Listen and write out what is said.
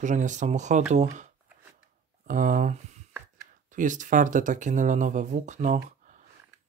Kurzenia samochodu. Tu jest twarde takie nylonowe włókno.